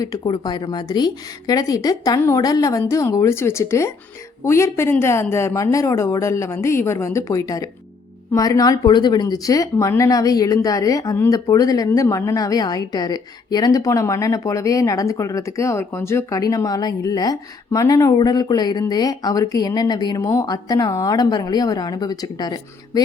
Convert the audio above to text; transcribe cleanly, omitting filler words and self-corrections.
விட்டு கூடு பாயிற மாதிரி கிடத்திட்டு தன் உடல்ல வந்து அங்கே ஒழிச்சு வச்சுட்டு உயிர் பிரிந்த அந்த மன்னரோட உடல்ல வந்து இவர் வந்து போயிட்டாரு. மறுநாள் பொழுது விடிஞ்சிச்சு. மன்னனாவே எழுந்தாரு. அந்த பொழுதுலேருந்து மன்னனாவே ஆயிட்டாரு. இறந்து போன மன்னனை போலவே நடந்து கொள்றதுக்கு அவர் கொஞ்சம் கடினமாலாம் இல்லை. மன்னனை உடலுக்குள்ளே இருந்தே அவருக்கு என்னென்ன வேணுமோ அத்தனை ஆடம்பரங்களையும் அவர் அனுபவிச்சுக்கிட்டாரு.